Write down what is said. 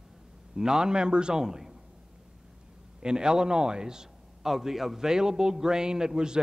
Non-members only, in Illinois, of the available grain that was